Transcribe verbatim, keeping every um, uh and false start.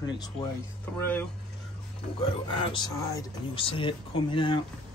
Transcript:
Its way through. We'll go outside and you'll see it coming out.